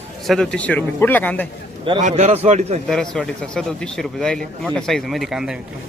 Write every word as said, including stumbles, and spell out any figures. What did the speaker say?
सदोतीसशे रुपये. कुठला कांदा आहे? दरसवाडीचा. दरसवाडीचा. सदोतीसशे रुपये जायले. मोठ्या साईज मध्ये कांदा आहे मित्रांनो.